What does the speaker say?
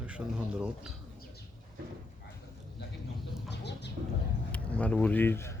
সুন্দর সুন্দর উট। আমার উরির।